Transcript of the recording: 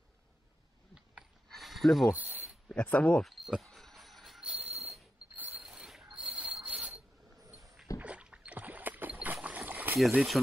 Flippo, erster Wurf. Ihr seht schon.